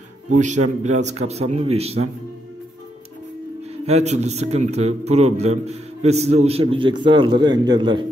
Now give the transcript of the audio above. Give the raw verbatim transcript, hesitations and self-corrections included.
Bu işlem biraz kapsamlı bir işlem. Her türlü sıkıntı, problem ve size oluşabilecek zararları engeller.